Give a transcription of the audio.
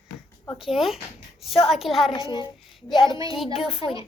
Okay. So Akil Haris ni, dia ada tiga phone.